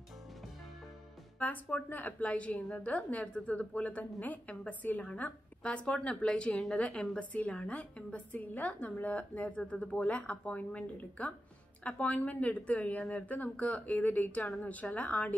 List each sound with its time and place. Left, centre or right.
1.4 s a woman's voice: left